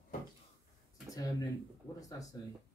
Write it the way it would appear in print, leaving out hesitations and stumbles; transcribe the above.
Determining, what does that say?